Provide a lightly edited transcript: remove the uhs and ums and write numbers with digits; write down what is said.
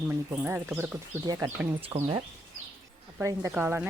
பண்ணிக்கோங்க. அதுக்கப்புறம் குட்டி குட்டியாக கட் பண்ணி வச்சுக்கோங்க. அப்புறம் இந்த காளானை